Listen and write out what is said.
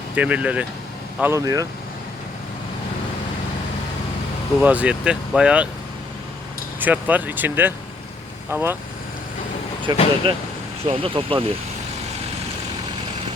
Demirleri alınıyor. Bu vaziyette bayağı çöp var içinde ama çöpler de şu anda toplanıyor.